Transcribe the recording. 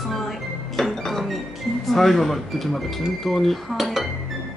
はい、均等に均等に。最後の一滴まで均等に。はい。